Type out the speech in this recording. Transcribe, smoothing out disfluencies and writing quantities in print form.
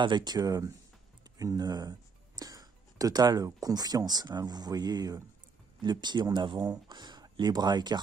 Avec une totale confiance, hein. Vous voyez le pied en avant, les bras écartés.